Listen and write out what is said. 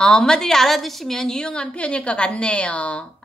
엄마들이 알아두시면 유용한 표현일 것 같네요.